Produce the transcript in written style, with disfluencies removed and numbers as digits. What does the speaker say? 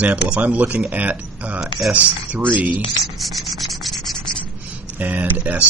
Example, if I'm looking at S3 and S.